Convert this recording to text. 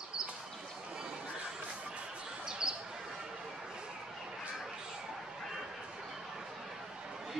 (no speech)